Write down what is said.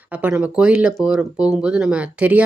அப்போ நம்ம கோயிலில் போகும்போது நம்ம.